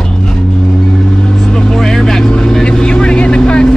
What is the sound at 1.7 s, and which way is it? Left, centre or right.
Vehicle, centre.